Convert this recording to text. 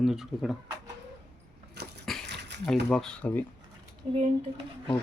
ఉంది చూడు ఇక్కడ. ఐదు బాక్సెస్ అవి. ఇవేంటి?